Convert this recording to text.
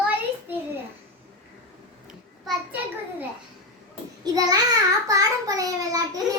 Police திருடன், பச்சை குதிரை. இதெல்லாம் பாடம் பழைய விளையாட்டுன்னு.